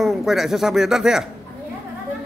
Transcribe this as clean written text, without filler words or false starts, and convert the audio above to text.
Quay lại sao bây giờ đắt thế à?